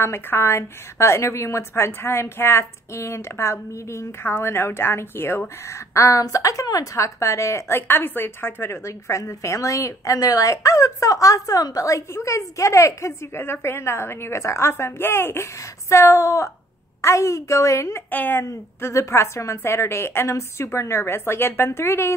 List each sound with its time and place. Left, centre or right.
0.0 s a woman's voice: left
5.7 s a woman's voice: left
13.4 s a woman's voice: left
18.1 s speech: left
18.4 s a woman's voice: left